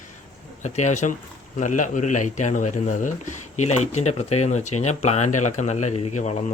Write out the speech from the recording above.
അത്യാവശ്യം നല്ല ഒരു ലൈറ്റാണ് വരുന്നത്. ഈ ലൈറ്റിന്റെ പ്രത്യേകത എന്ന് വെച്ച് കഴിഞ്ഞാൽ പ്ലാന്റുകളൊക്കെ നല്ല രീതിക്ക് വളർന്നു.